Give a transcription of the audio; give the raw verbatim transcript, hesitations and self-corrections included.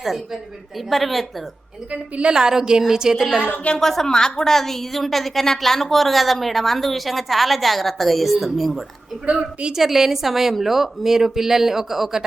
ఇబ్బంది పెడతారు. ఎందుకంటే పిల్లల ఆరోగ్యం మీ చేతుల్లో. ఆరోగ్యం కోసం మాకు కూడా అది ఇది ఉంటది, కానీ అట్లా అనుకోరు కదా మేడం. అందు విషయంగా చాలా జాగ్రత్తగా చేస్తాం మేము కూడా. ఇప్పుడు టీచర్ లేని సమయంలో మీరు పిల్లల్ని ఒక ఒక.